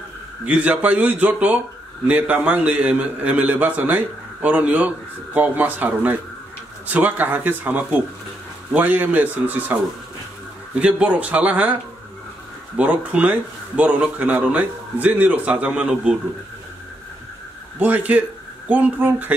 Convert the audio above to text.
Girja paiwi joto neta mangnwi MLA bachanai, oroni o kok ma saronai. Swba kaham khe sama kuk. YMA chwng si sao. Hinkhe borok sala ha, borok thunai, borokno khwna rwnai, je nirok chajakmano vote rw. Bo hai khe control khai.